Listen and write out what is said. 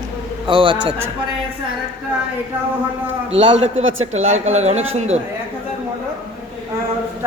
ও আচ্ছা আচ্ছা। তারপরে আছে আরেকটা, এটাও হলো লাল দেখতে পাচ্ছি একটা, লাল কালার, অনেক সুন্দর। 1000 মোটর।